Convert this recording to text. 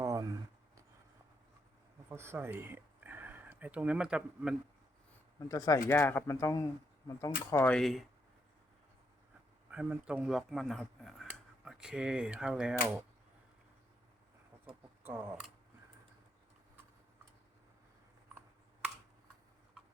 อน แล้วก็ใส่ ไอ้ตรงนี้มันจะใส่ยากครับ มันต้องคอย ให้มันตรงล็อกมันนะครับโอเคเข้าแล้ว แล้วก็ประกอบ